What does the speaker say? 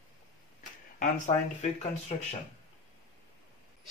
And scientific construction.